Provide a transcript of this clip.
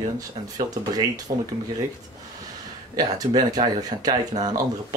En veel te breed vond ik hem gericht. Ja, toen ben ik eigenlijk gaan kijken naar een andere